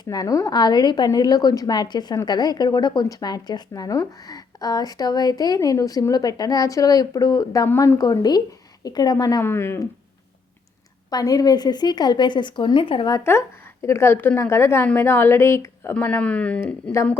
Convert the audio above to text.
Already పన్నీర్లో కొంచెం add చేశాను కదా, ఇక్కడ కూడా కొంచెం యాడ్ చేస్తున్నాను. స్టవ్ అయితే నేను సిమ్లో పెట్టాను. యాక్చువల్గా ఇప్పుడు దమ్ అనుకోండి, ఇక్కడ మనం పన్నీర్ వేసేసి కలిపేసేసుకొని తర్వాత ఇక్కడ కలుపుతున్నాం కదా, దాని మీద ఆల్రెడీ మనం దమ్.